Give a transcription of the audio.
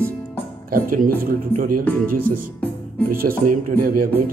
Capture musical tutorial in Jesus' precious name. Today we are going to